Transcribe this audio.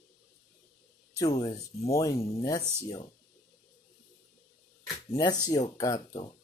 Tú es muy necio. Necio gato.